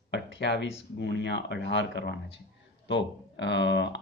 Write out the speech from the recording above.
28 ગુણ્યા 18 કરવાના છે. તો